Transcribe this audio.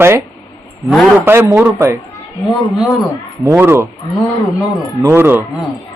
ರೂಪಾಯಿ, 100 ರೂಪಾಯಿ, 3 ರೂಪಾಯಿ. ಮೂರು, ಮೂರು. ಮೂರು. 100, 100. 100. ಹ್ಞೂ.